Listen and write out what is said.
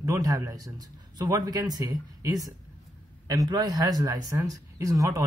Don't have license. So what we can say is employee has license is not.